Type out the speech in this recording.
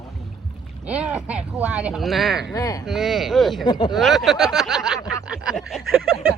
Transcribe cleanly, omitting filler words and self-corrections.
เนี่ยกูว่าเนี่ย น่า แน่ แน่ เออ